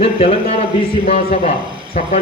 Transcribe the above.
Telangana BC Mahasabha.